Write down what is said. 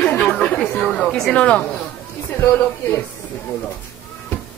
Lolo, kiss Lolo. Kiss si Lolo. Kiss si Lolo, kiss. Kiss Lolo.